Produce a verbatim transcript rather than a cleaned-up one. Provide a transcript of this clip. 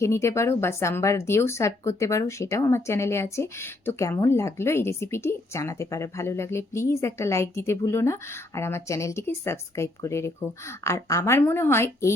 নিতে পারো বা সাম্বার দিয়েও সার্ভ করতে পারো, সেটাও আমার চ্যানেলে আছে। তো কেমন লাগলো এই রেসিপিটি জানাতে পারো। ভালো লাগলে প্লিজ একটা লাইক দিতে ভুলো না, আর আমার চ্যানেলটিকে সাবস্ক্রাইব করে রেখো। আর আমার মনে হয় এই।